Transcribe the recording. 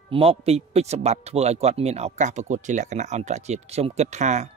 មកពីពេជ្រសម្បត្តិធ្វើឲ្យគាត់មានឱកាសប្រកួតជាលក្ខណៈអន្តរជាតិ។ ខ្ញុំគិតថា